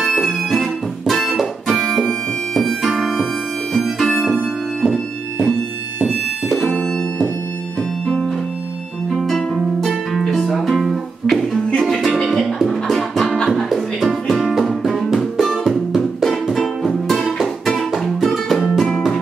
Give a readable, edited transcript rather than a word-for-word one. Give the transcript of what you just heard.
Ya está.